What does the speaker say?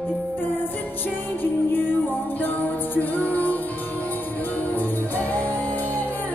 If there's a change in you, I know it's true.